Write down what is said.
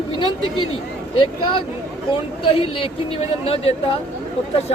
विनंती केली, एका कोणतंही लेखी निवेदन न देता फक्त.